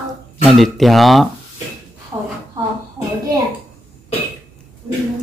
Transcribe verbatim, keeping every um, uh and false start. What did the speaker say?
Nó đi tiêu. Hổ hổ hổ đen.